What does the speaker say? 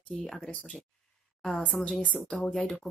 ti agresoři. Samozřejmě si u toho udělají